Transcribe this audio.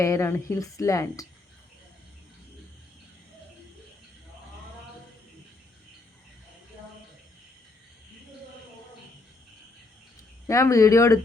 പേരാണ് hills land. ഞാൻ video.